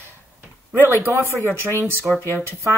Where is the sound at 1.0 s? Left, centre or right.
Right.